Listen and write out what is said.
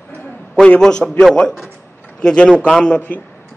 કોઈ એવો સભ્ય હોય કે જેનું કામ નથી?